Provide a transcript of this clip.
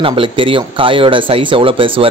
நம்மளுக்கு தெரியும் காயோட சைஸ் எவ்வளோ பெருசு.